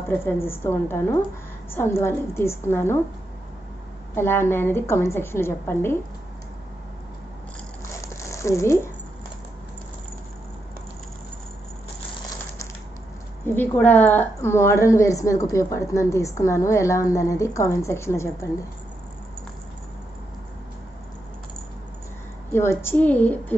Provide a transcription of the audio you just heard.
Preference ఇస్తూ ఉంటాను. So అందువల్ల ఇవి తీసుకున్నాను. ఎలా ఉన్నాయనేది కామెంట్ సెక్షన్లో చెప్పండి. ఇవి కూడా మోడర్న్ వేర్స్ మీదకి ఉపయోగపడుతుందని తీసుకున్నాను. ఎలా ఉందనేది కామెంట్ సెక్షన్లో చెప్పండి. ఇవి వచ్చి